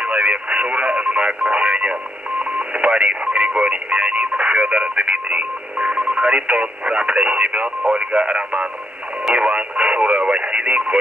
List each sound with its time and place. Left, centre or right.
0.0 s speech: right